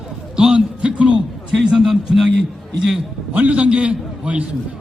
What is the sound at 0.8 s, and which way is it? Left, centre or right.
A man's voice, right.